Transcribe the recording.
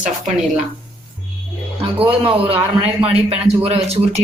Stuff பண்ணிடலாம். நான் கோதுமை ஒரு அரை மணி நேரத்துக்கு முன்னாடி பிணைஞ்சு ஊற வச்சு உருட்டி.